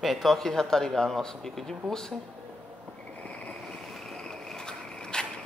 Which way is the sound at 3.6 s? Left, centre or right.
Centre.